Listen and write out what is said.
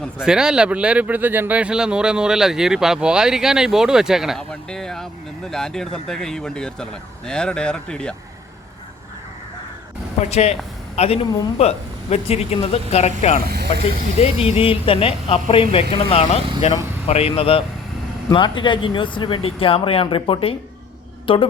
സ്ഥിരമല്ല, പിള്ളേർ ഇപ്പോഴത്തെ ജനറേഷനിലെ നൂറെ നൂറല്ല ചീറി പോകാതിരിക്കാനായി ബോർഡ് വെച്ചേക്കണേ. ആ വണ്ടി ആ നിന്ന് ലാൻഡ് ചെയ്യുന്ന സ്ഥലത്തേക്ക് ഈ വണ്ടി കയറി ചെല്ലണേ, നേരെ ഡയറക്റ്റ് ഇടിയാ. പക്ഷേ അതിനു മുമ്പ് വെച്ചിരിക്കുന്നത് കറക്റ്റാണ്. പക്ഷേ ഇതേ രീതിയിൽ തന്നെ അപ്പുറയും വെക്കണമെന്നാണ് ജനം പറയുന്നത്. നാട്ടുരാജ്യ ന്യൂസിന് വേണ്ടി ക്യാമറയാൻ റിപ്പോർട്ടിംഗ്, തൊടുപുഴ.